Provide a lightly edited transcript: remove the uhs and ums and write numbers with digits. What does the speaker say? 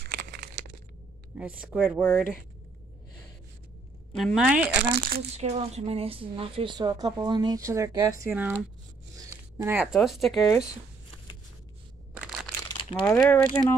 Or Squidward. I might eventually just give them to my nieces and nephews, so a couple in each of their gifts, you know. Then I got those stickers. All their original.